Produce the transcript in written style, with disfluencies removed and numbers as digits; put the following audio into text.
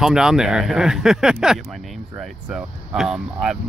Calm down there. Yeah, I know, I need to get my names right. So.